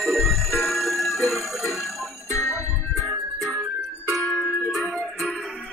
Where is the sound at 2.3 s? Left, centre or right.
Left.